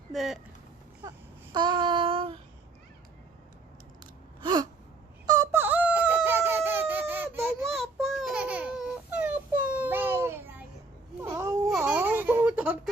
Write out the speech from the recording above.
네. 아. 아파. 아, 너무 아파요. 아, 아파. 아우, 아우, 닥터.